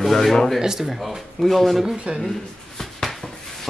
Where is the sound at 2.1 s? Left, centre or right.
Right.